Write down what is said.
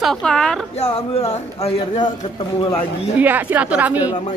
So far? Ya alhamdulillah, akhirnya ketemu lagi. Iya, silaturahmi. Lama.